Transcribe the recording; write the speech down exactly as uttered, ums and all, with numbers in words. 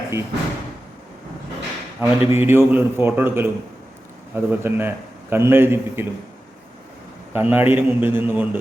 അവന്റെ വീഡിയോകളും ഫോട്ടോ എടുക്കലും അതുപോലെ തന്നെ കണ്ണെഴുതിപ്പിക്കലും കണ്ണാടിയുടെ മുമ്പിൽ നിന്നുകൊണ്ട്.